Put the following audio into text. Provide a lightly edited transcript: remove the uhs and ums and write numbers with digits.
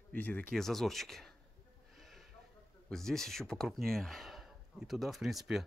Видите, такие зазорчики. Вот здесь еще покрупнее. И туда, в принципе,